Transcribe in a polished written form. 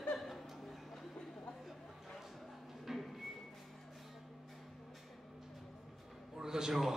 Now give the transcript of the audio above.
俺たちの。